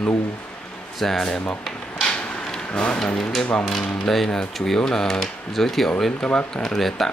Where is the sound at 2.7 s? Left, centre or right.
Left.